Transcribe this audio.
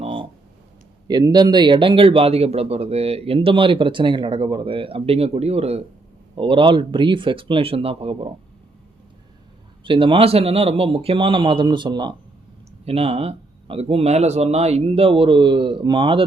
எந்தெந்த இடங்கள் பாதிக்கப்பட போகிறது, எந்த மாதிரி பிரச்சனைகள் நடக்க போகிறது அப்படிங்கக்கூடிய ஒரு overall brief explanation தான் பார்க்க போகிறோம். ஸோ இந்த மாதம் என்னென்னா ரொம்ப முக்கியமான மாதம்னு சொல்லலாம். ஏன்னா அதுக்கும் மேலே சொன்னால் இந்த ஒரு மாத.